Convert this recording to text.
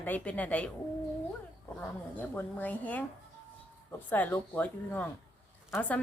ใดเป็นอันใดโอ้ยกลองเหนือยายบนเมื่อยแห้ง ลบซ้ายลบขวาอยู่พี่น้อง เอาซ้ำ